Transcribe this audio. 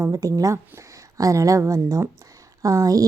பார்த்தீங்களா, அதனால் வந்தோம்.